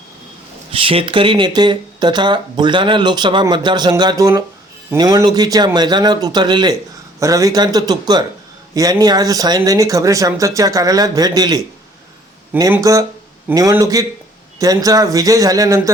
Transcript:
शेतकरी नेते तथा बुलढाणा लोकसभा मतदारसंघातून निवडणुकीच्या मैदानात उतरलेले रविकांत तुपकर यांनी आज सायंदैनिक खबरे शामतकच्या कार्यालयात भेट दिली. नेमकं निवडणुकीत त्यांचा विजय झाल्यानंतर.